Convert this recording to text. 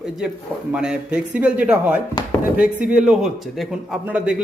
যে মানে ফ্লেক্সিবল যেটা হয়, ফ্লেক্সিবলও হচ্ছে। দেখুন আপনারা দেখলে।